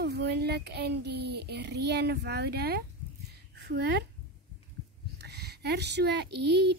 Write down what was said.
Gewoonlik in die reënwoude voor. So hier.